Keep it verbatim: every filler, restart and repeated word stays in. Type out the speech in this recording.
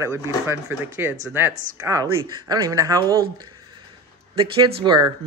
It would be fun for the kids. And that's, golly, I don't even know how old the kids were.